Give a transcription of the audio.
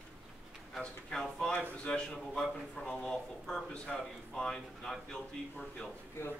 As to count 5, possession of a weapon for an unlawful purpose, how do you find? Not guilty or guilty? Guilty.